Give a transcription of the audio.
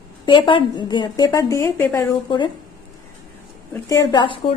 Paper দিয়ে পেপারের উপরে তেল ব্রাশ।